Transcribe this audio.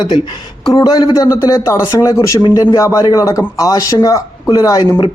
Crude oil വിതരണത്തിലെ തടസ്സങ്ങളെക്കുറിച്ചും Indian വ്യാപാരികളടക്കം ആശങ്കാകുലരായെന്നും.